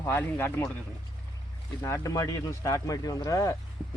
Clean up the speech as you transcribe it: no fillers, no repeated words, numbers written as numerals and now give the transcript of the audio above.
ಹಾಲು ಹಿಂಗೆ ಅಡ್ಡ ಮಾಡೋದು ಇದನ್ನ. ಇದನ್ನ ಅಡ್ಡ ಮಾಡಿ ಇದನ್ನ ಸ್ಟಾರ್ಟ್ ಮಾಡಿದ್ವಿ ಅಂದ್ರೆ.